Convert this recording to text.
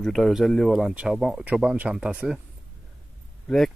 Ucuda özelliği olan çoban çantası.